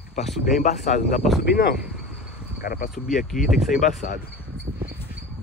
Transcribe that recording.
Pra subir é embaçado, não dá pra subir não. Cara, pra subir aqui tem que ser embaçado.